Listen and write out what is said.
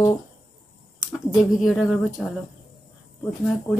যে ভিডিওটা করবো, চলো প্রথমে করি।